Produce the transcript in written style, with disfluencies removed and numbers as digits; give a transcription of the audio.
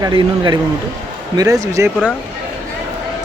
ಗಾಡಿ, ಇನ್ನೊಂದು ಗಾಡಿ ಬಂದ್ಬಿಟ್ಟು ಮಿರೇಜ್ ವಿಜಯಪುರ.